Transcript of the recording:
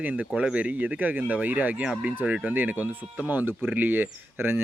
இந்த கொலவெறி, எதுக்காக இந்த வைராகியம் அப்படின்னு சொல்லிட்டு வந்து எனக்கு வந்து சுத்தமாக வந்து புரியலையே.